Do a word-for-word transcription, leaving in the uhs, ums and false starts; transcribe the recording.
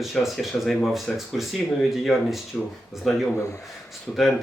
Час я ще займався екскурсійною діяльністю, знайомив студентів.